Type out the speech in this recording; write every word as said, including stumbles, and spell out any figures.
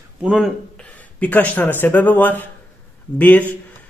Bunun birkaç tane sebebi var. Bir,